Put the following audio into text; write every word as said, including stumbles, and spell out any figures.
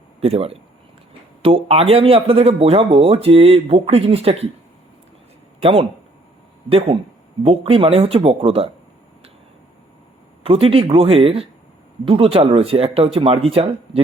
পেতে পারে। তো আগে আমি আপনাদেরকে বোঝাবো যে বক্রি জিনিসটা কি, কেমন? দেখুন, বক্রি মানে হচ্ছে বক্রতা। প্রতিটি গ্রহের দুটো চাল রয়েছে, একটা হচ্ছে মার্গী চাল।